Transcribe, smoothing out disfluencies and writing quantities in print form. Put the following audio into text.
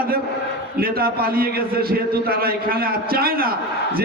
নেতা পালিয়ে গেছে, সেহেতু তারা এখানে আর চায় না যে।